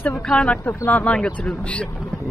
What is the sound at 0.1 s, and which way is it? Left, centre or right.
Speech, centre.